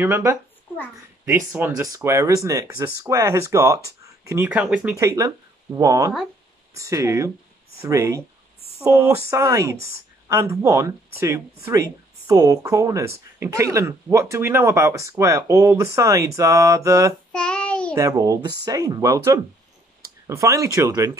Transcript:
You remember? Square. This one's a square, isn't it? Because a square has got, can you count with me, Caitlin? 1, 2, 3, 4 sides. And 1, 2, 3, 4 corners. And Caitlin, what do we know about a square? All the sides are the same. They're all the same. Well done. And finally, children,